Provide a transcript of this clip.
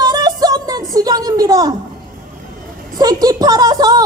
말할 수 없는 지경입니다. 새끼 팔아서.